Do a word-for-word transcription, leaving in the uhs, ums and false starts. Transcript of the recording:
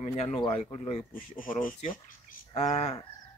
Kũmenya nũ wagĩkorirwo agĩpush ũhoro ũcio. Uh,